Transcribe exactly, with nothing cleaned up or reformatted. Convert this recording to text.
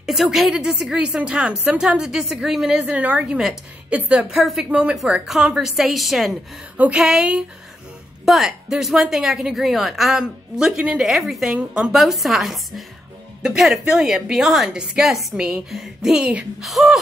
It's okay to disagree sometimes. Sometimes a disagreement isn't an argument. It's the perfect moment for a conversation, okay? But there's one thing I can agree on. I'm looking into everything on both sides. The pedophilia beyond disgust me. The oh,